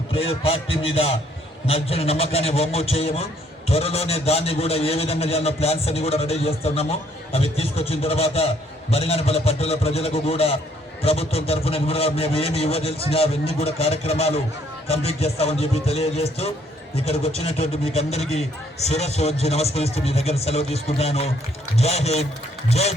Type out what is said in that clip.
Party మీద నచ్చిన నమ్మకాన్ని వమ్ము చేయము. త్వరలోనే దాన్ని కూడా ఏ విధంగా చేయాలన్న ప్లాన్స్ అన్ని కూడా రెడీ చేస్తున్నాము. అవి తీసుకొచ్చిన తర్వాత బనగానపల్లి పట్టణ ప్రజలకు కూడా ప్రభుత్వం తరఫున మేము ఏమి ఇవ్వదలిచినా అవన్నీ కూడా కార్యక్రమాలు కంప్లీట్ చేస్తామని చెప్పి తెలియజేస్తూ, ఇక్కడికి వచ్చినటువంటి మీకు అందరికీ శిరస్సు వంచి నమస్కరిస్తూ మీ దగ్గర సెలవు తీసుకుంటాను. జై హింద్, జై.